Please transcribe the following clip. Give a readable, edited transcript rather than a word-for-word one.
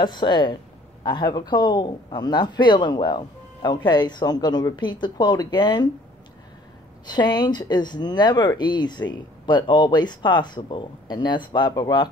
I said, I have a cold. I'm not feeling well. Okay, so I'm going to repeat the quote again. Change is never easy, but always possible. And that's by Barack.